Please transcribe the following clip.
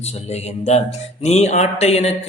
சொல்லுகின்றார். நீ ஆட்டை எனக்கு